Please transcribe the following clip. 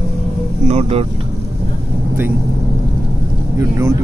No dirt thing. You don't.